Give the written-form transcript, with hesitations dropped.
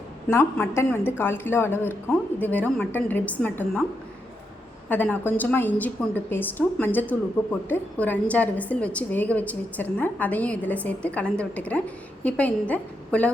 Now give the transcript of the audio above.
நான் மட்டன் வந்து 1/4 கிலோ அளவு இருக்கும். இது வெறும் மட்டன் ரிப்ஸ் மட்டும்தான். அதை நான் கொஞ்சமாக இஞ்சி பூண்டு பேஸ்ட்டும் மஞ்சத்தூள் உப்பு போட்டு ஒரு 5-6 விசில் வச்சு வேக வச்சு வச்சுருந்தேன். அதையும் இதில் சேர்த்து கலந்து விட்டுக்கிறேன். இப்போ இந்த புலாவ்.